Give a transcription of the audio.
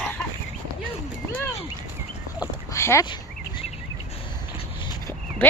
What the heck?